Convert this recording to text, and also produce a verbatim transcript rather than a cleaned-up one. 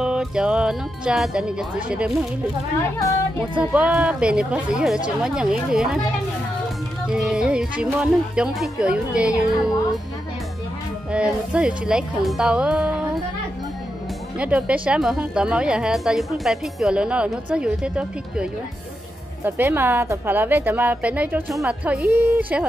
Cho nó cha cho nên cho chị sẽ được nó ít lử một sao bao bên này bác sĩ giờ là chỉ muốn nhận ít lử nè thì giờ chỉ muốn nó chống phi chuột yêu chơi yêu một sao chỉ lấy khổng tàu á nhớ đâu bé sáng mà không tao máu giờ ha tao yêu không phải phi chuột nữa nó nó sao yêu thế tao phi chuột yêu tao bé mà tao phải là về tao mà bé nơi chỗ chúng mà thôi ý sẽ.